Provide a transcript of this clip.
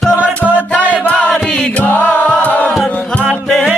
তোমার কোথায় বাড়ি ঘর? হাতে।